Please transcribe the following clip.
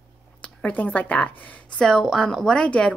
or things like that. So what I did